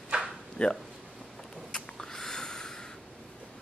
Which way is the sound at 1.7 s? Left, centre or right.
Centre.